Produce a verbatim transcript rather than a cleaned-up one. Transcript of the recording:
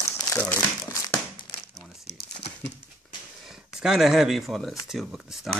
Sorry, but I wanna see it. It's kinda heavy for the steelbook this time.